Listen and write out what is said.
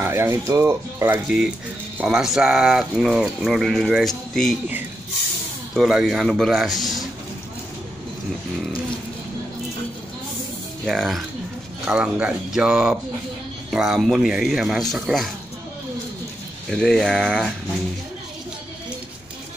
Yang itu lagi memasak Nur Resti tuh lagi nganu beras. Ya kalau nggak job ngelamun ya iya masak lah. Jadi ya nih.